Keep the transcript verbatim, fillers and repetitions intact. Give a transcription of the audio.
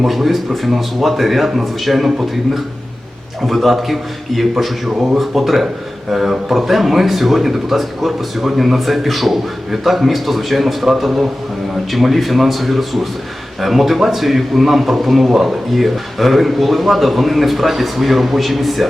Можливість профінансувати ряд надзвичайно потрібних видатків і першочергових потреб. Е, Проте ми сьогодні, депутатський корпус сьогодні на це пішов. Відтак місто, звичайно, втратило е, чималі фінансові ресурси. Е, Мотивацію, яку нам пропонували і ринку Левада, вони не втратять свої робочі місця.